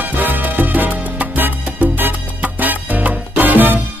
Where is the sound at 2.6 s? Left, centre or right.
Right.